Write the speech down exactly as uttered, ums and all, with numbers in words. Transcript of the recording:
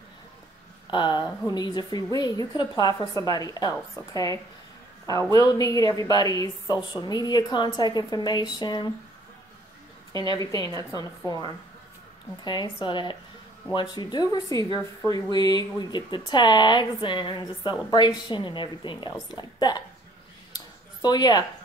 uh, who needs a free wig, you could apply for somebody else, okay? I will need everybody's social media contact information and everything that's on the form, okay? So that once you do receive your free wig, we get the tags and the celebration and everything else like that. So yeah.